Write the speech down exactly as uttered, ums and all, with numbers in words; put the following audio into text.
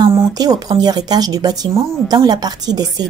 Monté au premier étage du bâtiment, dans la partie d'essai.